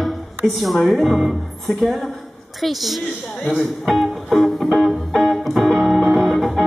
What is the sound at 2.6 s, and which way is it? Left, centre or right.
Music, centre.